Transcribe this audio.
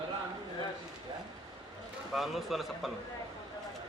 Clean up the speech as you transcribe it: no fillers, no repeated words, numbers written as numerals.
52 056।